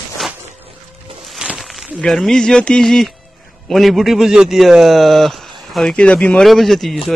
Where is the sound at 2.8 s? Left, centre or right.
Centre.